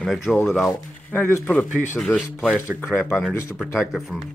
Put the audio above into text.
And I drilled it out. And I just put a piece of this plastic crap on there just to protect it from